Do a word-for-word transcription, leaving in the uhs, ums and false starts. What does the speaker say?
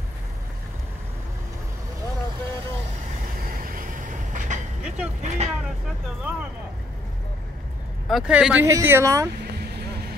Get your key out. I set the alarm off. Okay, did you hit the alarm?